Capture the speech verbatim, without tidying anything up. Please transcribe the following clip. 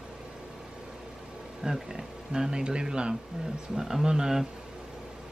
Okay, now I need to leave it alone. I'm gonna.